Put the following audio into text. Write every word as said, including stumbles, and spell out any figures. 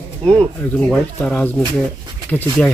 একজন ওয়াইফ তার হাজবেন্ডকে কেচে দিয়ে।